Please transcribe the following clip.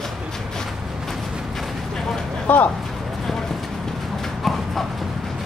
啊。